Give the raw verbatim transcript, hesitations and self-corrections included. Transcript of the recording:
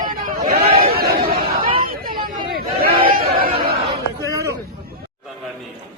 రైతాంగాన్ని.